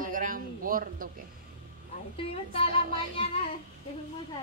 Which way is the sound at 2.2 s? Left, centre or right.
Centre.